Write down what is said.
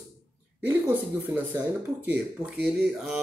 Ele conseguiu financiar ainda por quê? Porque a